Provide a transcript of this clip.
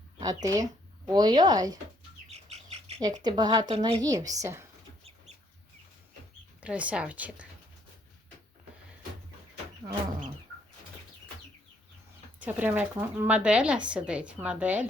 А ти? Ой-ой, як ти багато наївся. Красавчик. О. Це прям як моделя сидить. Модель.